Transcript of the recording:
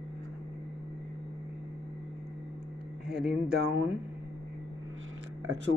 Heading down. A true.